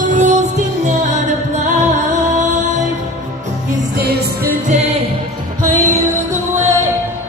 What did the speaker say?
Rules did not apply. Is this the day? Are you the way?